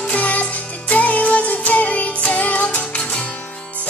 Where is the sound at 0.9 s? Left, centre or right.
Left.